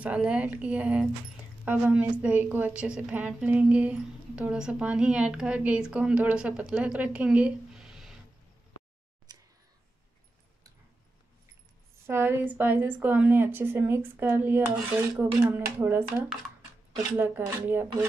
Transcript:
मसाला add किया है। अब हम इस दही को अच्छे से फेंट लेंगे। थोड़ा सा पानी ऐड करके इसको हम थोड़ा सा पतला रखेंगे। सारे स्पाइसेस को हमने अच्छे से मिक्स कर लिया और दही को भी हमने थोड़ा सा पतला कर लिया। बहुत।